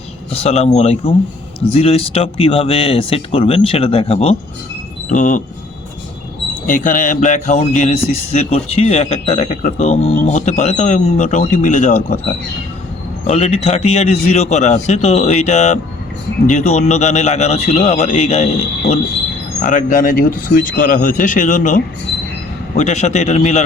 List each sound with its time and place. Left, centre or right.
0.3 s speech: left
6.7 s speech: left
19.6 s speech: left